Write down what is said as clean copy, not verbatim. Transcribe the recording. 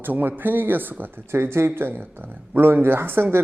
정말 패닉이었을 것 같아요. 제 입장이었다면. 물론 이제 학생들.